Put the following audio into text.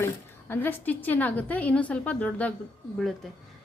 ಅಂದರೆ ಸ್ಟಿಚ್ ಏನಾಗುತ್ತೆ, ಇನ್ನೂ ಸ್ವಲ್ಪ ದೊಡ್ಡದಾಗಿ ಬೀಳುತ್ತೆ.